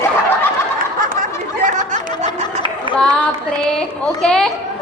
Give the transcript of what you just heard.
बापरे. ओके.